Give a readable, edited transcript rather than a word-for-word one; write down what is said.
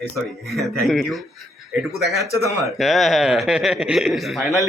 Sorry, thank you. এটুকু দেখা যাচ্ছে তোমার? হ্যাঁ, ফাইনালি।